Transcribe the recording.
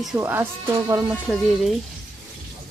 কিছু আস্ত গরম মশলা দিয়ে দিই।